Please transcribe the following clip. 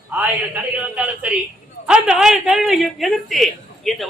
1000 தடைகள் வந்தாலும் சரி, அந்த 1000 தடைகளை எதிர்த்து இந்த.